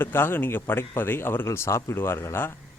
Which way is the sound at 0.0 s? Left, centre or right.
Left.